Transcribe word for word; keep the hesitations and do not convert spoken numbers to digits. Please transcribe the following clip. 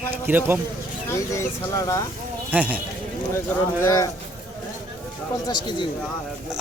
কিরকম? এই যে এই ছালাটা হ্যাঁ হ্যাঁ মনে করেন যে পঞ্চাশ কেজি।